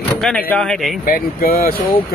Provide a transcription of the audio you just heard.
Cái này cơ hay điện? Ben cơ, số.